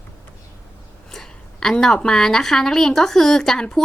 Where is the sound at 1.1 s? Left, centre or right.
Centre.